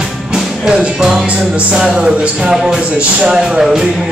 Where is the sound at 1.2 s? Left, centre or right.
Right.